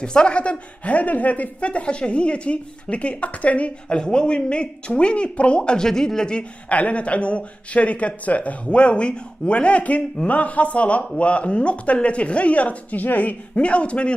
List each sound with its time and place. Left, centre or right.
0.0 s a woman's voice: left
3.9 s speech: left
5.8 s speech: centre
6.7 s a woman's voice: left
13.0 s a woman's voice: left
13.7 s speech: left